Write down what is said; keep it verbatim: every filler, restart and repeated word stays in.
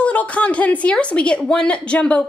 Little contents here, so we get one jumbo